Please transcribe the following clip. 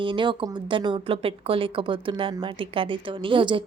నేనే ఒక ముద్ద నోట్లో పెట్టుకోలేకపోతున్నా అనమాట ఈ కర్రీతోని. ఈరోజు.